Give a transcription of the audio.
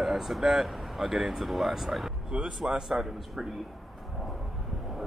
I said that, I'll get into the last item. So this last item is pretty.